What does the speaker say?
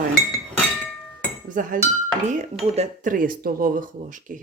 Взагалі буде 3 столових ложки.